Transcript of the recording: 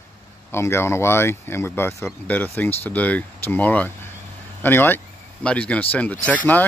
I'm going away and we've both got better things to do tomorrow. Anyway, Matty's going to send the Tekno.